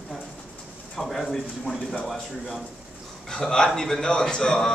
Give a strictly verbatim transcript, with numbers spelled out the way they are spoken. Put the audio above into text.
How badly did you want to get that last rebound? I didn't even know until.